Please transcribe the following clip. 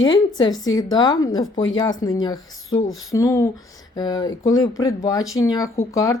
Тінь — це завжди в поясненнях в сну, коли в передбаченнях у карт.